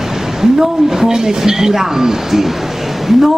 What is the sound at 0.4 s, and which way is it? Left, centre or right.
A woman's voice, centre.